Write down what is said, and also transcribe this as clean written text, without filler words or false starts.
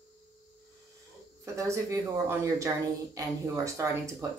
For those of you who are on your journey and who are starting to put